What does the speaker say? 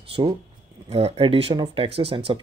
So addition of taxes and